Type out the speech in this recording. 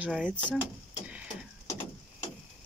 Продолжается.